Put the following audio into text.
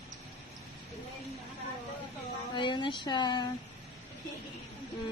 Ayan na siya.